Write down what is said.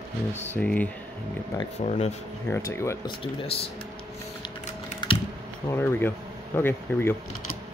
Let's see, I can get back far enough. Here, I'll tell you what, let's do this. Oh, there we go. Okay, here we go.